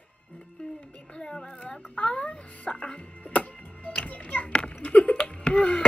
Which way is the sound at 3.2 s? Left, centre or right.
Left.